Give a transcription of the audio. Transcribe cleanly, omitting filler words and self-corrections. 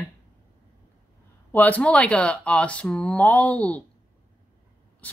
Well, it's more like a small.